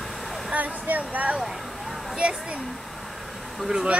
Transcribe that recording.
I'm still going. Just in. I'm gonna let